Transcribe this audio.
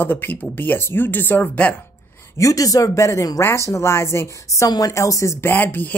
Other people BS. You deserve better. You deserve better than rationalizing someone else's bad behavior.